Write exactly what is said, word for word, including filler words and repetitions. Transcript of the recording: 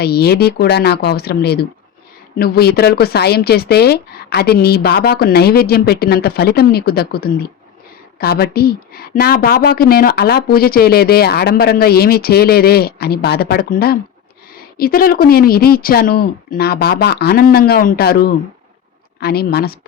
ఏదీ కూడా నాకు అవసరం లేదు. నువ్వు ఇతరులకు సాయం చేస్తే అది నీ బాబాకు నైవేద్యం పెట్టినంత ఫలితం నీకు దక్కుతుంది. కాబట్టి నా బాబాకు నేను అలా పూజ చేయలేదే, ఆడంబరంగా ఏమీ చేయలేదే అని బాధపడకుండా, ఇతరులకు నేను ఇది ఇచ్చాను, నా బాబా ఆనందంగా ఉంటారు అని మనస్ఫూర్తిగా.